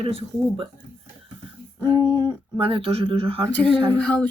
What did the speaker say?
Через губи. У мене теж дуже гарно сяє.